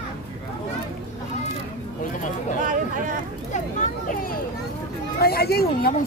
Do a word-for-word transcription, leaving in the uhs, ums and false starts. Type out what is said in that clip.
喂，阿英雄有冇？